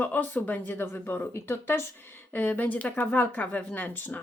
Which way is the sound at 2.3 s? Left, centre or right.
Left.